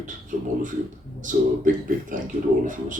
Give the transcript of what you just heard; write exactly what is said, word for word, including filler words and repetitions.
From all of you. So a big, big thank you to all of you.